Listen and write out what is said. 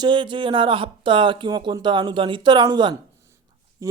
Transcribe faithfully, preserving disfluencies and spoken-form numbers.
जे येणारा हप्ता किंवा कोणता अनुदान, इतर अनुदान.